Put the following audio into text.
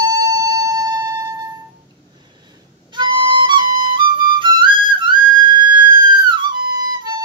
(no speech)